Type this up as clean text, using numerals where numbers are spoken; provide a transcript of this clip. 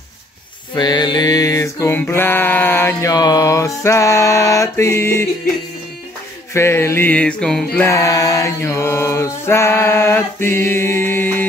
Feliz cumpleaños a ti. Feliz cumpleaños a ti.